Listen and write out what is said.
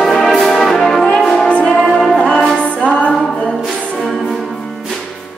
Till I saw the sun.